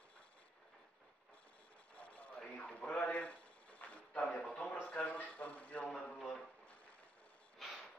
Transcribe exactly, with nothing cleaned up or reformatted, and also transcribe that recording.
Их убрали. Там я потом расскажу, что там сделано было.